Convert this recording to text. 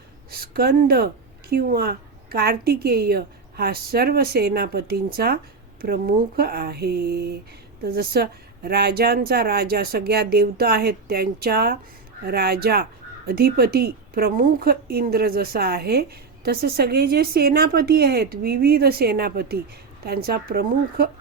स्कंद किंवा कार्तिकेय हा सर्व सेनापतींचा प्रमुख आहे. तर जसं राजांचा राजा, सगळ्या देवता आहेत त्यांच्या राजा अधिपती प्रमुख इंद्र जसा आहे, तसं सगळे जे सेनापती आहेत, विविध सेनापती, त्यांचा प्रमुख.